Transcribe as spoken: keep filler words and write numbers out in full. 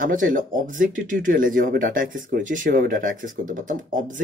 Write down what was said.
আমরা চাইলে অবজেক্টের টিউটোরিয়ালে যেভাবে ডাটা অ্যাক্সেস করেছি সেভাবে ডাটা অ্যাক্সেস করতে পারতাম। অবজেক্ট।